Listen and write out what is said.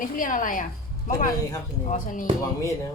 นี่ทุเรียนอะไรอ่ะเมื่อวาน ชะนีครับชะนี อ๋อชะนี ระวังมีดนะ